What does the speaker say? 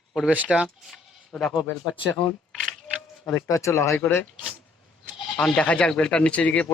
পরিবেশটা। তো দেখো বেল পাচ্ছে এখন, দেখতে পাচ্ছ লড়াই করে। এখন দেখা যাক বেলটার নিচে দিকে।